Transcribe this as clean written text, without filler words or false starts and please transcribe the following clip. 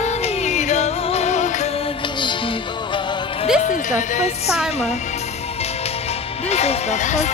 This is the first time. This is the first.